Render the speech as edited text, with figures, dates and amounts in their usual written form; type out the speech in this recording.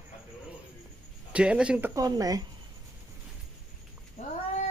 Jek sing teko neh.